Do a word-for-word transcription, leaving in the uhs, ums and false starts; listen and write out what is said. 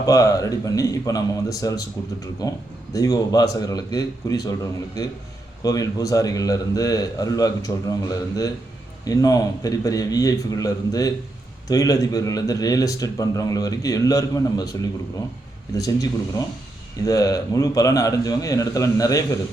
Ready பண்ணி இப்போ நம்ம வந்து சேல்ஸ் கொடுத்துட்ருக்கோம். தெய்வ உபாசகர்களுக்கு, குறி சொல்கிறவங்களுக்கு, கோவில் பூசாரிகள்லேருந்து, அருள்வாக்கு சொல்கிறவங்கலேருந்து, இன்னும் பெரிய பெரிய விஐபிகள்லேருந்து, தொழிலதிபர்கள்லேருந்து, ரியல் எஸ்டேட் பண்ணுறவங்கள வரைக்கும் எல்லாருக்குமே நம்ம சொல்லிக் கொடுக்குறோம். இதை செஞ்சு கொடுக்குறோம். இதை முழு பலனை அடைஞ்சவங்க என்னிடத்துல நிறைய பேர்.